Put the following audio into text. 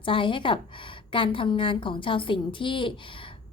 ใจให้กับการทำงานของชาวสิงห์ที่